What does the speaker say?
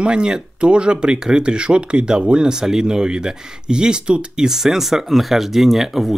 Внимание, тоже прикрыт решеткой довольно солидного вида. Есть тут и сенсор нахождения в